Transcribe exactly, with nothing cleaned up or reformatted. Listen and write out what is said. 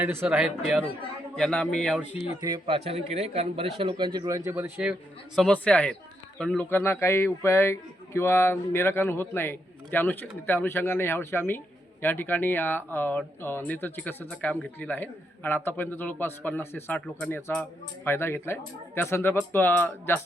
Sir आहेत P R O, यांना आम्ही यावर्षी इथे प्राचार्य केले, कारण बऱ्याचशा लोकांचे डोळ्यांचे बरेचसे समस्या आहेत, पण लोकांना काही उपाय किंवा निराकरण होत नाही. त्या अनुष त्या अनुषंगाने यावर्षी आम्ही या ठिकाणी या अ, अ, नेत्रचिकित्सेचं काम घेतलेलं आहे आणि आतापर्यंत जवळपास पन्नास ते साठ लोकांनी याचा फायदा घेतला आहे. त्या संदर्भात अ, जास्त.